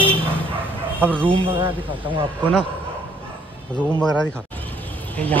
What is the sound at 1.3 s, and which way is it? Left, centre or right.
Speech, centre.